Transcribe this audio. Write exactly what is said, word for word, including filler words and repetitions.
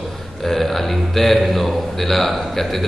Eh, all'interno della cattedrale.